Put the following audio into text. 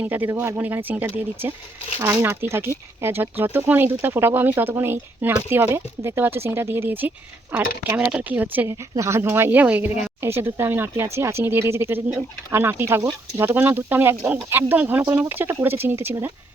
চিনিটা দিয়ে দেবো। আর বোন এখানে চিনিটা দিয়ে দিচ্ছে, আর আমি নাড়তেই থাকি। যতক্ষণ এই দুধটা ফোটাবো আমি ততক্ষণ এই নাড়তেই হবে। দেখতে পাচ্ছ চিনিটা দিয়ে দিয়েছি। আর ক্যামেরাটার কী হচ্ছে, ধোঁয়া ইয়ে হয়ে গেছে। এসে দুধটা আমি নাড়তে আছি, আর চিনি দিয়ে দিয়েছি দেখতে পাচ্ছি। আর নাড়তেই থাকবো যতক্ষণ না দুধটা আমি একদম একদম ঘন করে নেবো। কিছু একটা পড়েছে চিনিতে ছিল দেখ।